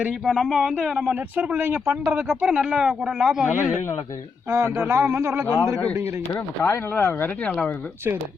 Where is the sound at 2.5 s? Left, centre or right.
Centre.